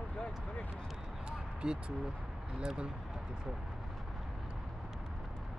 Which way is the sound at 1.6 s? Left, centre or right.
Right.